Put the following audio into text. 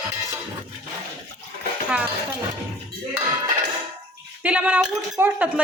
हा, चला. तिला म्हणा उठ, पोस्टातलं.